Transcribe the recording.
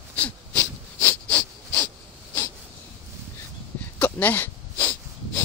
Kone.